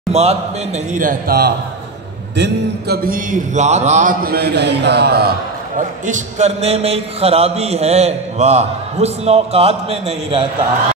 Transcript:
मात में नहीं रहता, दिन कभी रात में नहीं रहता। और इश्क करने में एक खराबी है, वाह, हुस्न औकात में नहीं रहता।